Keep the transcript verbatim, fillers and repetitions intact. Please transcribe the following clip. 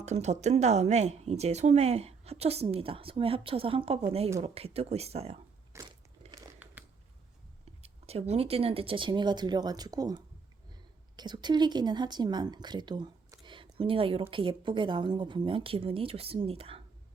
더 뜬 다음에 이제 소매 합쳤습니다. 소매 합쳐서 한꺼번에 이렇게 뜨고 있어요. 제가 무늬 뜨는데 진짜 재미가 들려가지고 계속 틀리기는 하지만 그래도 무늬가 이렇게 예쁘게 나오는 거 보면 기분이 좋습니다.